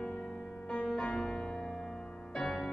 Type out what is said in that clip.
(no speech)